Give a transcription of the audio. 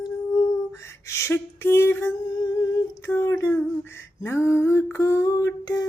శక్తివంతుడా నా కోట.